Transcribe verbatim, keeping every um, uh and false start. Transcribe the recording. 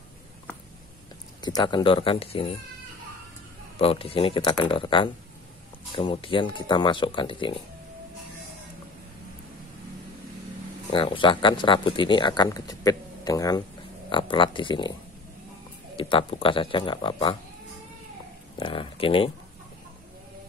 Kita kendorkan di sini. Baut di sini kita kendorkan, kemudian kita masukkan di sini. Nah, usahakan serabut ini akan kejepit dengan pelat di sini. Kita buka saja nggak apa-apa. Nah, gini.